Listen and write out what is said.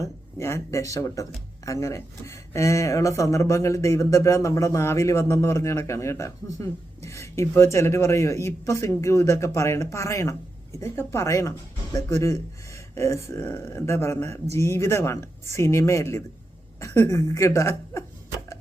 ഞാൻ രക്ഷപ്പെട്ടത്. അങ്ങനെ ഉള്ള സന്ദർഭങ്ങളിൽ ദൈവം തമ്പുരാൻ നമ്മുടെ നാവിൽ വന്നെന്ന് പറഞ്ഞ കണക്കാണ് കേട്ടോ. ഇപ്പോൾ ചിലർ പറയും, ഇപ്പം സിങ്കു ഇതൊക്കെ പറയണം, ഇതൊക്കെ പറയണം, ഇതൊക്കെ ഒരു എന്താ പറയുക, ജീവിതമാണ്, സിനിമയല്ല ഇത് കേട്ടാ.